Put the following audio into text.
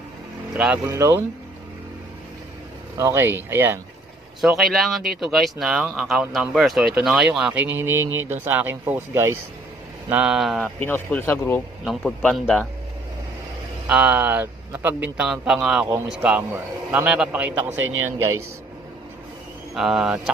Dragon Loan. Okay, ayan. So, kailangan dito guys ng account number. So, ito na nga yung aking hinihingi doon sa aking post guys, na pinost ko sa group ng Foodpanda. At napagbintangan pa nga akong scammer. Mamaya papakita ko sa inyo yan guys.